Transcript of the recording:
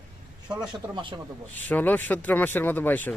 16-17 মাসের মতো বয়স। 16-17 মাসের মতো বয়স হবে।